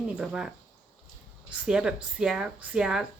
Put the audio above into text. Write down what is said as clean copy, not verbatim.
นี่แบบว่า เสียแบบเสีย